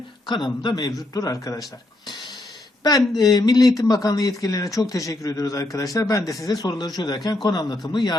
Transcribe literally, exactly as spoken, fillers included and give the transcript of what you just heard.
Kanalımda mevcuttur arkadaşlar. Ben e, Milli Eğitim Bakanlığı yetkililerine çok teşekkür ediyoruz arkadaşlar. Ben de size soruları çözerken konu anlatımı yardım